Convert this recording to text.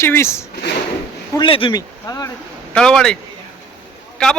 20. कुठले तुम्ही? तळवाडे. का?